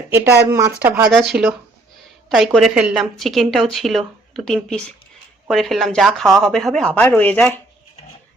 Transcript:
এটা মাছটা ভাজা ছিল তাই করে ফেললাম, চিকেনটাও ছিল 2-3 পিস করে ফেললাম। যা খাওয়া হবে হবে, আবার রয়ে যায়।